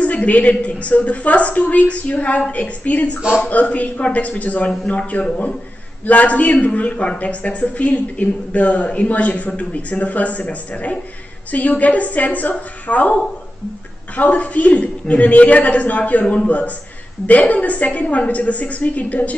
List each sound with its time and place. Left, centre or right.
0.0 s a man's voice: left
3.2 s a man's voice: centre
3.4 s a man's voice: left